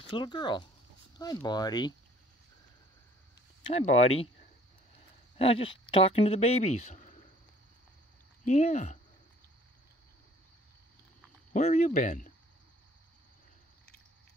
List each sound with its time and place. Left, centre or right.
0.1 s speech: centre
3.6 s speech: left
5.4 s speech: centre
8.5 s speech: left
11.5 s speech: left